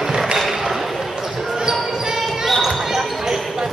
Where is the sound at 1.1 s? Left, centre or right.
Centre.